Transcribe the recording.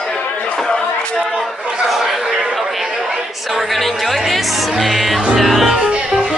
Okay, so we're gonna enjoy this and.